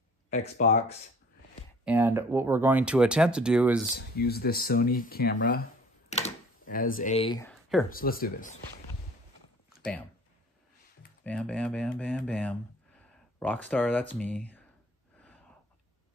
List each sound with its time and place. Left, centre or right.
0.3 s speech: left
1.9 s speech: centre
4.2 s speech: left; by 7.8 s centre
7.9 s speech: left
11.2 s speech: centre